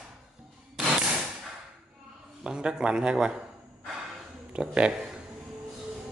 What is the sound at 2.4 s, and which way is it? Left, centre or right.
Speech, centre.